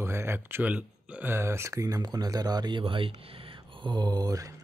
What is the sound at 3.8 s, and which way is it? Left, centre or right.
Speech, right.